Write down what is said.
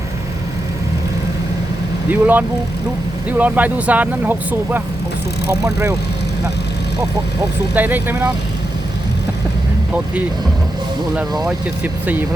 ดิวลอนบูดูดิวลอน by ดูซานนั้น6สูบอะ6สูบ common rail นะก็6สูบ direct นะพี่น้อง โทษที นู่นละ174